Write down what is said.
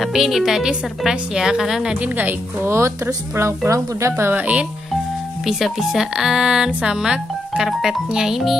Tapi ini tadi surprise ya, karena Nadine gak ikut. Terus pulang-pulang Bunda bawain bisa-bisaan sama karpetnya ini.